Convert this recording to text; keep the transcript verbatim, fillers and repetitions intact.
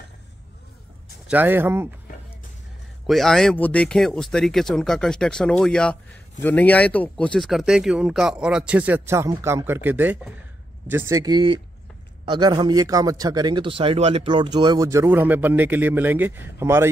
चाहे हम कोई आए वो देखें उस तरीके से उनका कंस्ट्रक्शन हो, या जो नहीं आए तो कोशिश करते हैं कि उनका और अच्छे से अच्छा हम काम करके दें, जिससे कि अगर हम ये काम अच्छा करेंगे तो साइड वाले प्लॉट जो है वो ज़रूर हमें बनने के लिए मिलेंगे। हमारा।